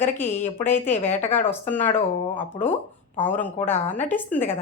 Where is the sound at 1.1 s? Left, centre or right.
Left.